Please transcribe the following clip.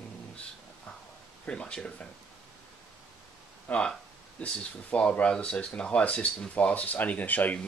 Pretty much everything. Alright, this is for the file browser, so it's going to hide system files. It's only going to show you